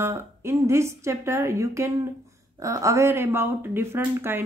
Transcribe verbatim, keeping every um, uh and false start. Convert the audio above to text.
In this chapter you can aware about different kind.